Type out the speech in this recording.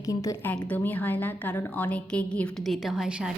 কিন্তু একদমই হয় না, কারণ অনেককেই গিফট দিতে হয় শাড়ি।